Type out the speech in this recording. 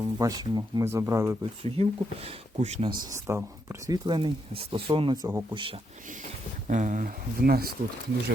Бачимо, ми забрали тут цю гілку, кущ у нас став просвітлений стосовно цього куща. В нас тут дуже